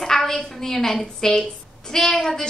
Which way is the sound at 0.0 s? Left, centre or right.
Centre.